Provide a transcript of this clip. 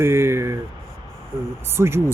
Союз.